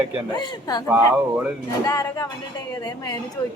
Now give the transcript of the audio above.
പാവം ഓള്. ആരോ കമന്റ് ഇട്ടേ മേനു ചോദിക്കും.